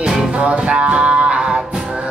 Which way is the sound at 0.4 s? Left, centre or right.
Right.